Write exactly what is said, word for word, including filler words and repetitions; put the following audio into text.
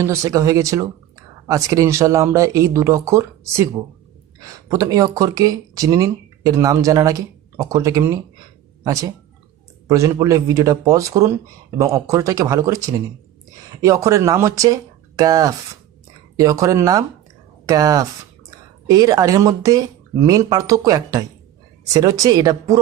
পর্যন্ত শেখা হয়ে গেছিলো। আজকের ইনশাল্লাহ আমরা এই দুটো অক্ষর শিখব। প্রথম এই অক্ষরকে চিনে নিন, এর নাম জানার আগে অক্ষরটা কেমনি আছে। প্রয়োজন পড়লে ভিডিওটা পজ করুন এবং অক্ষরটাকে ভালো করে চিনে নিন। এই অক্ষরের নাম হচ্ছে কাফ। এই অক্ষরের নাম কাফ। এর আর এর মধ্যে মেন পার্থক্য একটাই, সেটা হচ্ছে এটা পুরো।